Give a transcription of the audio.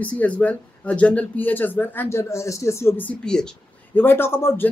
as well, general PH as well, and ST, SC, OBC PH. If I talk about